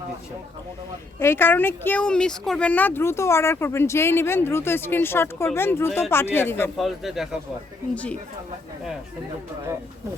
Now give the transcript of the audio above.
এই কারণে কেউ মিস করবেন না, দ্রুত অর্ডার করবেন। যেই নেবেন দ্রুত স্ক্রিনশট করবেন, দ্রুত পাঠিয়ে দিবেন। ফলস দিয়ে দেখাবো। জি। হ্যাঁ, সুন্দর।